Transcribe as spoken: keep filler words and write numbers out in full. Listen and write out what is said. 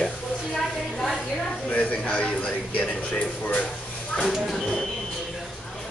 Amazing how you like get in shape for it.